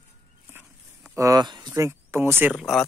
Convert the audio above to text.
Ini pengusir lalat.